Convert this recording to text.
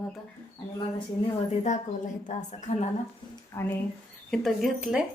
होता आणि मग अशी निवदी दाखवला इथं असं खानाला आणि इथं घेतलंय.